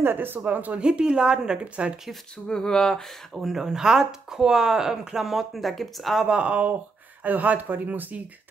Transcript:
Das ist so bei uns so ein Hippie-Laden, da gibt es halt Kiffzubehör und Hardcore-Klamotten. Da gibt es aber auch, also Hardcore, die Musik.